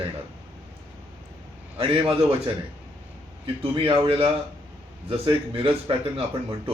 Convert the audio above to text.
येणार. आणि हे माझं वचन आहे की तुम्ही यावेळेला जसं एक मिरज पॅटर्न आपण म्हणतो.